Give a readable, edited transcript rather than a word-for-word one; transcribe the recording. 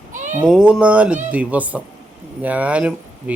3-4 ദിവസം ഞാനും.